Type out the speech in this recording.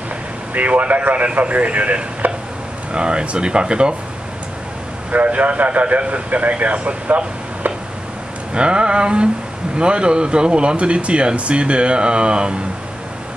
The one that running from the radio there. Alright, so the packet off? Roger, that I just disconnect there. Put stop. No, it will hold on to the TNC there.